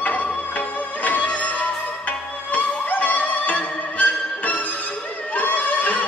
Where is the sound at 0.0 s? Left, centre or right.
Left.